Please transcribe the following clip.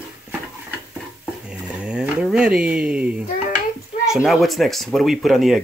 And they're ready. They're ready. So now what's next? What do we put on the egg?